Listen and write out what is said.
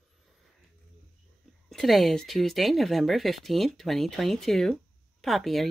Today is Tuesday, November 15th, 2022. Poppy, are